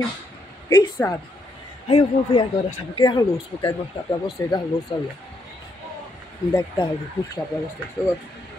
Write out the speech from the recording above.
Quem sabe? Aí eu vou ver agora, sabe o que é a louça? Eu quero mostrar pra vocês a louça ali, ó. Onde é que tá ali? Vou mostrar pra vocês.